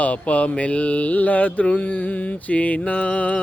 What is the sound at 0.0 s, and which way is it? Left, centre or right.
Mantra, left.